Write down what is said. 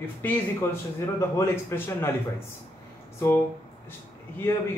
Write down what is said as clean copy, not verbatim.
If t is equals to 0, the whole expression nullifies. So here we